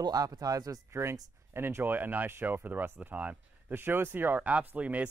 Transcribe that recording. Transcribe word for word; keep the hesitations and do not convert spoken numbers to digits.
Little appetizers, drinks, and enjoy a nice show for the rest of the time. The shows here are absolutely amazing.